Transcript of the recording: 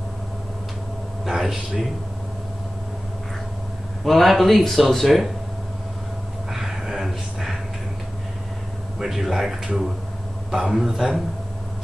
Nicely? Well, I believe so, sir. I understand. And would you like to bum them?